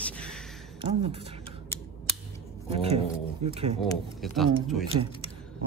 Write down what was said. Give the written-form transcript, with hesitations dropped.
까는 더 잘 까. 이렇게, 오. 이렇게. 오, 됐다. 줘 이제. 이렇게.